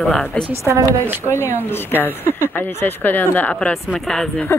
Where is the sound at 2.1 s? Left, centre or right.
Right.